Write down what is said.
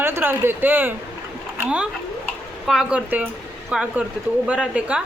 मला त्रास देते. हं? काय करते, काय करते तू? उभं राहते का?